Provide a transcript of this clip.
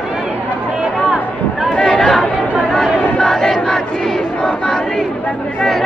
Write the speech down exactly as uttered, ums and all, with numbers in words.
Será, será la tumba del machismo, Madrid. Será.